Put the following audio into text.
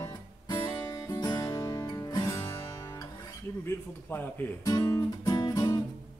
Even beautiful to play up here.